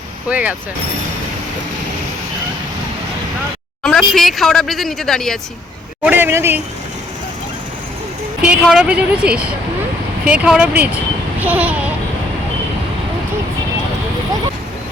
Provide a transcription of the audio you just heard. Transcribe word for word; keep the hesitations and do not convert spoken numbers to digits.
হয়ে গেছে। আমরা ফেক হাওড়া ব্রিজের নিচে দাঁড়িয়ে আছি। পড়ে যাবি নদী। ফেক হাওড়া ব্রিজে উঠেছিস? Fake Howrah bridge.